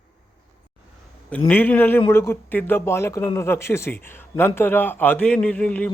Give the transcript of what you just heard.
ನೀರಿನಲ್ಲಿ ಮುಳುಗುತ್ತಿದ್ದ ಬಾಲಕನನ್ನು ರಕ್ಷಿಸಿ ನಂತರ ಅದೇ ನೀರಿನಲ್ಲಿ.